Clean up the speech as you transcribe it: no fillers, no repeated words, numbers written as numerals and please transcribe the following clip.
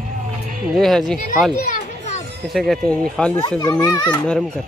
ये है जी हल, इसे कहते हैं जी हल, इसे ज़मीन को नरम कर।